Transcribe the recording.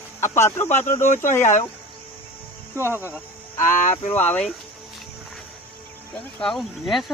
આ પાત્રો પાત્રો ડોહો ચોહી આવ્યો? શું હો કાકા? આ પેલો આવે. કાકા, કાળું મેસ.